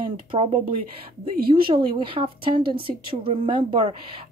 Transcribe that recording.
And probably usually we have tendency to remember